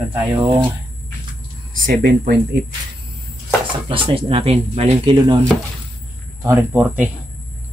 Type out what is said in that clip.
Meron tayong 7.8 surplus na isda natin. Bali yung kilo nun, 240.